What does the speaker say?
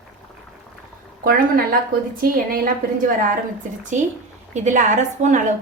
குழம்பு நல்லா கொதித்து எண்ணெயெல்லாம் பிரிஞ்சு வர ஆரம்பிச்சிருச்சு. இதில் அரை ஸ்பூன் அளவுக்கு.